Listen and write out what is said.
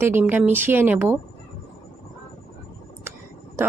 ডিমটা মিশিয়ে নেব। তো।